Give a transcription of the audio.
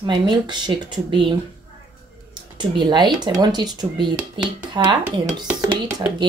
My milkshake to be light. I want it to be thicker and sweet again.